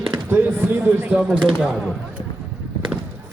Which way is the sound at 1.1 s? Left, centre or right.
Centre.